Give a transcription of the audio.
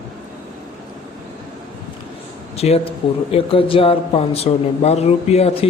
જેતપુર 1512 રૂપિયાથી.